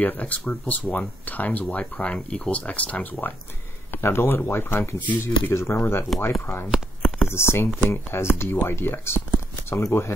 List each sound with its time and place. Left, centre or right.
0.0 s speech: left
3.9 s speech: left
5.5 s speech: left